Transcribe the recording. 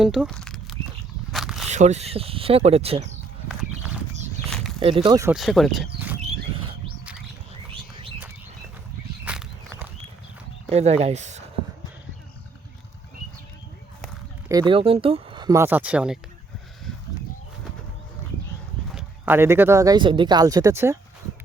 কিন্তু সর্ষে করেছে, এদিকেও সর্ষে করেছে। এই দেখ গাইস, এদিকেও কিন্তু মাছ আছে অনেক। আর এদিকে তো গাইস, এদিকে আল ছেটেছে।